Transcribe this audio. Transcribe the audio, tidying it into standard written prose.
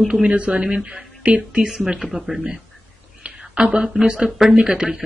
मिनज़ ज़ालिमीन 33 मरतबा पढ़ना है। अब आपने उसका पढ़ने का तरीका।